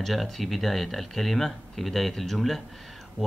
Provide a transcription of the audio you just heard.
جاءت في بداية الكلمة، في بداية الجملة.